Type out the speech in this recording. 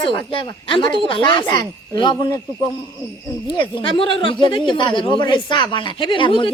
আমার তো ভালো আছে। লবণ একটু কম দিয়েছি। তাই মোর ওই রক্ত দেখতে মোর চা বানায়। হেবে। এর মধ্যে।